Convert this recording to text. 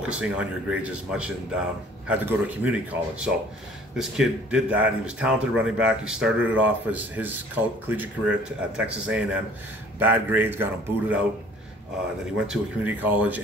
Focusing on your grades as much, and had to go to a community college. So this kid did that. He was talented running back. He started it off as his collegiate career at Texas A&M. Bad grades, got him booted out. Then he went to a community college.